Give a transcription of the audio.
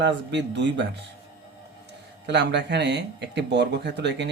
Plus B দুইবার। তাহলে আমরা এখানে একটি বর্গক্ষেত্র এঁকে।